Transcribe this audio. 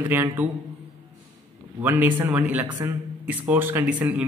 Chandrayaan 2, one nation one election, sports condition.